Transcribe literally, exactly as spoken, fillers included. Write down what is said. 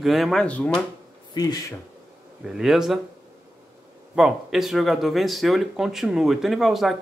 Ganha mais uma ficha, beleza? Bom, esse jogador venceu, ele continua. Então ele vai usar